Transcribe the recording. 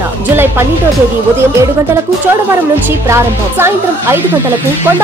July 12వ తేదీ ఉదయం 7 గంటలకు చోడవరం నుంచి ప్రారంభం. సాయంత్రం 5 గంటలకు కొండ.